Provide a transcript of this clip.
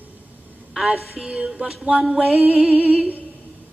I feel but one way.